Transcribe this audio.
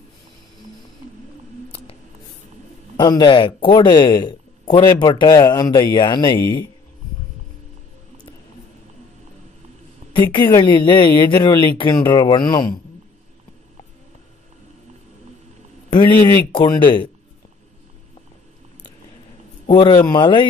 அந்த கோடு குறைப்பட்ட அந்த யானை திக்குகளிலே எதிரொலிக்கின்ற வண்ணம் பிளிறிக் கொண்டு ஒரு மலை.